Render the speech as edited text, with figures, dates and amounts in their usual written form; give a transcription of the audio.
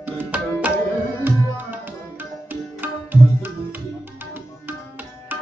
(no speech)